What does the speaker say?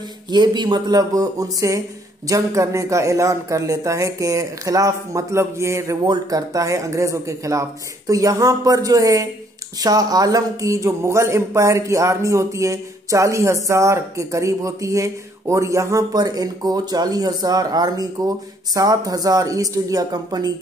ये भी मतलब उनसे जंग करने का ऐलान कर लेता है के खिलाफ, मतलब ये रिवोल्ट करता है अंग्रेज़ों के खिलाफ। तो यहाँ पर जो है शाह आलम की जो मुग़ल एम्पायर की आर्मी होती है 40,000 के करीब होती है और यहाँ पर इनको 40,000 आर्मी को 7,000 east India company.